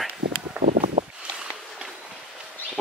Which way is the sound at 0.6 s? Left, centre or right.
Right.